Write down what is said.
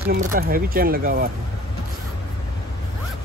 Number का heavy chain लगा हुआ है।